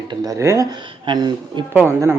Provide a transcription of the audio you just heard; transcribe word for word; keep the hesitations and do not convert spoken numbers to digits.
இருந்தார். அண்ட் இப்போ வந்து நம்ம.